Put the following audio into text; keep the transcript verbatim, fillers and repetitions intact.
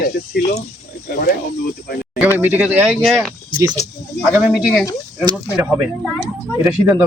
ছিল, এটা অগ্রগতি হয়। আগামী মিটিংয়ে, জি স্যার, আগামী মিটিংয়ে এটা নোট হবে, এটা সিদ্ধান্ত।